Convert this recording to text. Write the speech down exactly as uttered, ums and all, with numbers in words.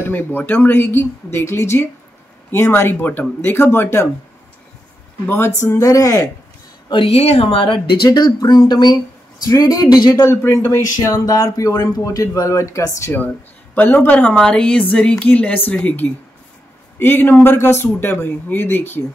में बॉटम रहेगी, देख लीजिए ये हमारी बॉटम, देखो बॉटम बहुत सुंदर है। और ये हमारा डिजिटल प्रिंट में, three D digital print में शानदार pure imported velvet का स्टोल। पल्लों पर हमारे ये जरी की लेस रहेगी। एक नंबर का सूट है भाई, ये देखिए।